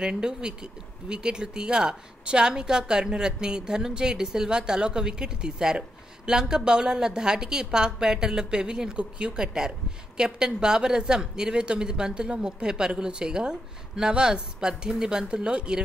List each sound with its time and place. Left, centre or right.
0.0 s speech: centre